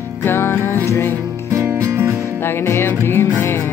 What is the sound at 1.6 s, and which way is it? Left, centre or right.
Music, right.